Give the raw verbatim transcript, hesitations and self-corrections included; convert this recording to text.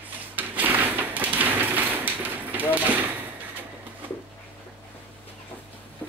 Well done.